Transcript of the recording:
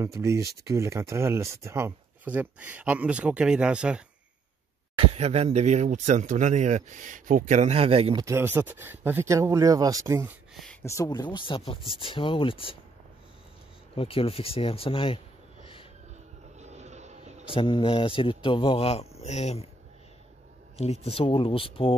Inte blir just gula kantareller så att, ja, får se. Ja, men du ska åka vidare så. Jag vände vid rotcentrum där nere för att åka den här vägen mot över, så att man fick en rolig överraskning. En solros här faktiskt. Det var roligt. Det var kul att fick se en sån här. Sen ser det ut att vara en liten solros på.